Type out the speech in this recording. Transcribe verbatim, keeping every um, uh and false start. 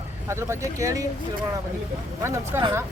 ಅದ್ರ ಬಗ್ಗೆ ಕೇಳಿ ತಿಳ್ಕೊಳ್ಳೋಣ ಬನ್ನಿ. ಅಣ್ಣ, ನಮಸ್ಕಾರ ಅಣ್ಣ.